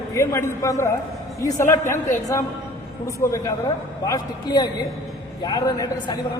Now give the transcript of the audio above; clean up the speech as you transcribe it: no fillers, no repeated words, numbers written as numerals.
ಏನ್ ಮಾಡಿದಪ್ಪ ಅಂದ್ರೆ, ಈ ಸಲ 10th exam ಕುಡಿಸ್ಕೋಬೇಕಾದ್ರೆ ಭಾಳ ಸ್ಟ್ರಿಕ್ಟ್ಲಿಯಾಗಿ ಯಾರ ನೆಟ್ಗೆ ಸಾಲಿ ಬರ.